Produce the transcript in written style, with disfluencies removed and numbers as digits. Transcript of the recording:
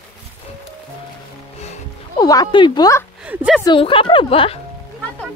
Watwi bo, je chwng kha phro ba.